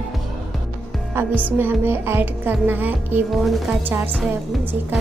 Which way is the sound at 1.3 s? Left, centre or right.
Right.